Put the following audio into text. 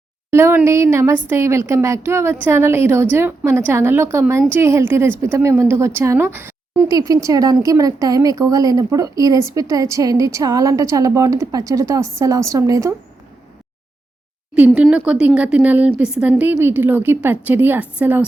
Hello అండి, నమస్తే. Welcome back to our channel. ఈరోజు మన ఛానల్లో ఒక మంచి హెల్తీ రెసిపీతో మేము ముందుకు వచ్చాను. టిఫిన్ చేయడానికి మనకు టైం ఎక్కువగా లేనప్పుడు ఈ రెసిపీ ట్రై చేయండి. చాలా అంటే చాలా బాగుంటుంది. పచ్చడితో అస్సలు అవసరం లేదు. తింటున్న కొద్ది ఇంకా తినాలనిపిస్తుంది అండి. వీటిలోకి పచ్చడి అస్సలు.